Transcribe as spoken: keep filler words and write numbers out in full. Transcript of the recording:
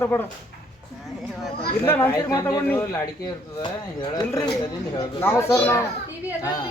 ಬೇಡ. ಇಲ್ಲ, ನಾನು ಸರಿ ಮಾತಾಡ್ಬೇಡ ನೀ. ಲಾಡಿಕೆ ಇರ್ತದ, ಹೇಳ. ಇಲ್ರಿ. ನಾವು ಸರ್ ನಾವು. ಹಾ.